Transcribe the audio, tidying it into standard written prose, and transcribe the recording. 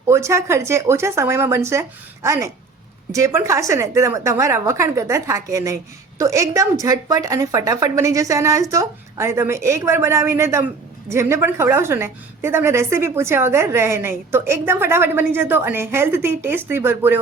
ઓછા ખર્ચે, ઓછા સમયમાં બનશે અને જે પણ ખાશે ને તે તમારા વખાણ કરતાં થાકે નહીં. તો એકદમ ઝટપટ અને ફટાફટ બની જશે આ નાસ્તો અને તમે એકવાર બનાવીને જેમને પણ ખવડાવશો ને તે તમને રેસીપી પૂછ્યા વગર રહે નહીં. તો એકદમ ફટાફટ બની જતો અને હેલ્થથી, ટેસ્ટથી ભરપૂર એવો.